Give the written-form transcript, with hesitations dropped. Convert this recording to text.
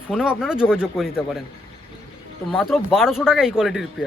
ফোনেও আপনারা যোগাযোগ করে নিতে পারেন। তো মাত্র 1200 টাকা এই কোয়ালিটির পেয়ার।